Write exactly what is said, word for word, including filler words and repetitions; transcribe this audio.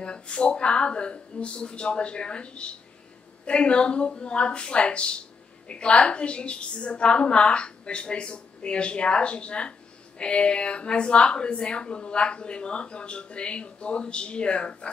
Focada no surf de ondas grandes, treinando no lado flat. É claro que a gente precisa estar no mar, mas para isso tem as viagens, né? É, mas lá, por exemplo, no Lac do Léman, que é onde eu treino todo dia.